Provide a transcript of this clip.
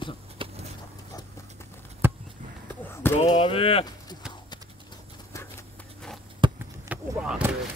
Bravo abi.